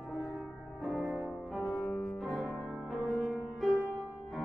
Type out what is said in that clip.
(no speech)